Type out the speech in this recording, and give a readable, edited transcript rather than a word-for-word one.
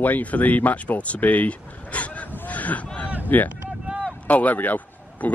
Waiting for the match ball to be... Yeah. Oh, there we go. We've